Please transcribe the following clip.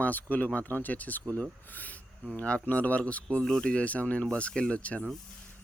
మా స్కూలు మాత్రం church school. Afternoon వరకు స్కూల్ డ్యూటీ చేసాము. నేను బస్సుకి వెళ్ళి వచ్చాను.